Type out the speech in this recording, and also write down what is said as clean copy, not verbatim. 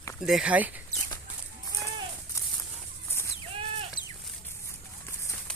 দেখাই।